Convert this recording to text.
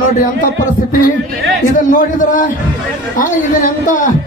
ನೋಡ್ರಿ ಅಂತ ಪರಿಸ್ಥಿತಿ. ಇದನ್ನ ನೋಡಿದ್ರ ಇದನ್ನ ಎಂತ.